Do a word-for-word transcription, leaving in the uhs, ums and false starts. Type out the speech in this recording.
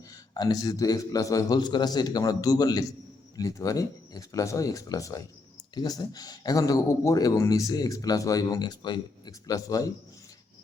আর নিচে যেহেতু X plus Y whole square আছে, এটাকে আমরা দুবার লিখতে পারি X plus Y X plus Y, ঠিক আছে? এখন দেখো, উপর এবং নিচে x plus Y এবং X Y X plus Y.